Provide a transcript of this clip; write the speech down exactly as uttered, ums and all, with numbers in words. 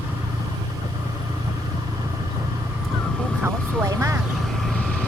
ภูเขาสวยมาก